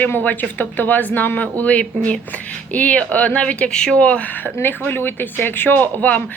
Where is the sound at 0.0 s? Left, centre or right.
Left.